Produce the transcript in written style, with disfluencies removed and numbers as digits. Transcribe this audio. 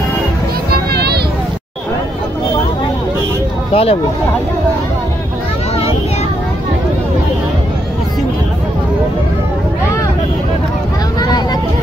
का लेबू?